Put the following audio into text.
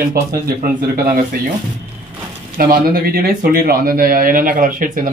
10% difference இருக்க தாங்க செய்யும். நம்ம அந்தந்த வீடியோலேயே சொல்லிடுறோம், அந்தந்த என்னென்ன கலர் ஷேட்ஸ் எந்த.